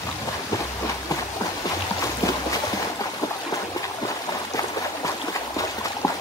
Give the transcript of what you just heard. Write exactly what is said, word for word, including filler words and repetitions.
(no speech)